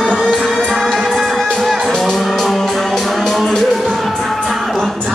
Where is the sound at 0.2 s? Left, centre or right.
Centre.